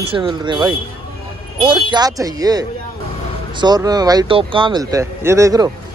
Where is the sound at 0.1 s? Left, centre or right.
Centre.